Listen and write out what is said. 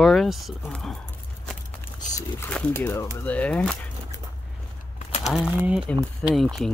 Let's see if we can get over there. I am thinking